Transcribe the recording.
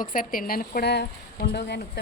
ఒకసారి తినడానికి కూడా ఉండవు కానీ.